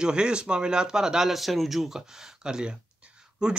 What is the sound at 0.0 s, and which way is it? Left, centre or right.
Speech, centre.